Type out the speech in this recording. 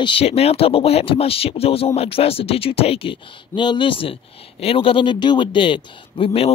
Shit, man. I'm talking about what happened to my shit that was on my dresser. Did you take it? Now listen, ain't no got nothing to do with that. Remember.